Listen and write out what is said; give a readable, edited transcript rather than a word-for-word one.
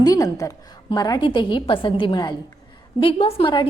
हिंदीनंतर मराठीतही पसंती मिळाली. Big boss Marathi.